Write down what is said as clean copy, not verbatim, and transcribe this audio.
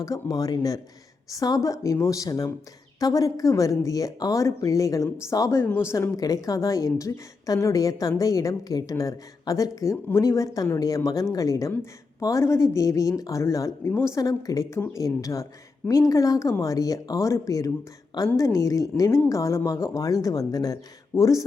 மாறினர். சாப விமோசனம். தவறுக்கு வருந்திய 6 பிள்ளைகளும் சாப விமோசனம் கிடைக்காதா என்று தன்னுடைய தந்தையிடம் கேட்டனர். அதற்கு முனிவர் தன்னுடைய மகன்களிடம் பார்வதி தேவியின் அருளால் விமோசனம் கிடைக்கும் என்றார். மீன்களாக மாறிய 6 பேரும் அந்த நீரில் நெடுங்காலமாக வாழ்ந்து வந்தனர். ஒரு.